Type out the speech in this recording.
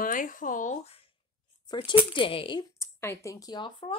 My haul for today. I thank you all for watching.